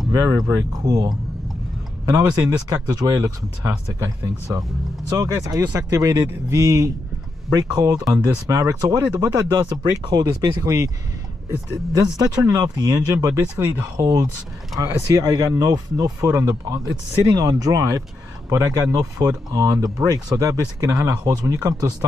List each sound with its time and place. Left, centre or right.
0.1 s speech: right
12.2 s speech: right
13.9 s speech: right